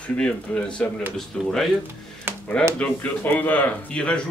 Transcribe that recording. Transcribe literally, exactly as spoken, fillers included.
Fumer un peu l'ensemble de cette volaille. Voilà, donc on va y rajouter.